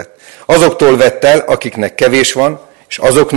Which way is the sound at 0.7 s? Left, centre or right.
Centre.